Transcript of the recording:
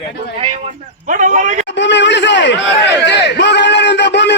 ಭೂಮಿ ಉಳಿಸಿ, ಭೂಗಳ್ಳರಿಂದ ಭೂಮಿ.